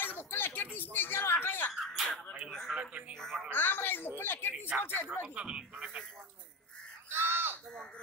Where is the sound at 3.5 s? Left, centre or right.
Left.